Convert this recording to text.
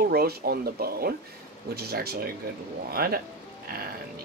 Roast on the Bone, which is actually a good one. And